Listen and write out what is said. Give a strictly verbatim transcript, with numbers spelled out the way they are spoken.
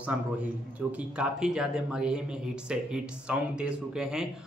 रोशन रोही, जो कि काफ़ी ज़्यादा मगही में हिट से हिट सॉन्ग दे चुके हैं।